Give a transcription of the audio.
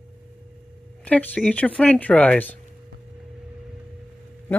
Dexter, eat your french fries. No.